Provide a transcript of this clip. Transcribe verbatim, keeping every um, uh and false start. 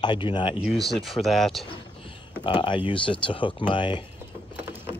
I do not use it for that. Uh, I use it to hook my